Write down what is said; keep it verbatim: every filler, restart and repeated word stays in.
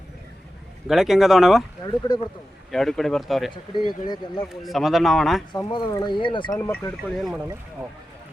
ಗಳಕ್ಕೆ ಹೆಂಗದಾವ ನಾವು? ಎರಡು ಕಡೆ ಬರ್ತಾವೆ. ಎರಡು ಕಡೆ ಬರ್ತಾವ್ರಿ. ಚಕಡಿ ಗಳಿಯಕ್ಕೆ ಎಲ್ಲ ಒಳ್ಳೆ. ಸಮಾಧಾನ ಅಣ್ಣ? ಸಮಾಧಾನ ಅಣ್ಣ. ಏನು ಸಣ್ಣ ಮಕ್ಳು ಹಿಡ್ಕೊಳ್ಳಿ, ಏನು ಮಾಡಲ್ಲ.